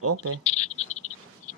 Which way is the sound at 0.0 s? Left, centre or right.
Right.